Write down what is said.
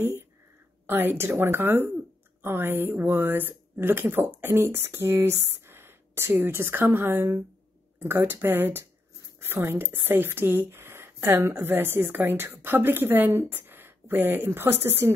I didn't want to go. I was looking for any excuse to just come home and go to bed, find safety, versus going to a public event where imposter syndrome.